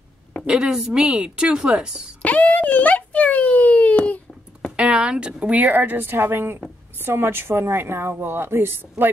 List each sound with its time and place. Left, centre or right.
0.5 s a woman's voice: centre
2.2 s a sound: left
4.7 s speech: right
5.7 s a woman's voice: right